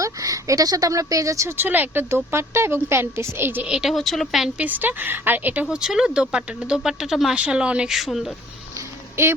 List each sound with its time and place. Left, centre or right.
0.0 s speech: right
1.5 s speech: right
3.7 s speech: centre
3.9 s speech: centre
4.5 s speech: right
5.7 s speech: centre
7.3 s speech: centre
7.9 s speech: centre
9.2 s speech: right